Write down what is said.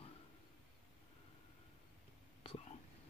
So.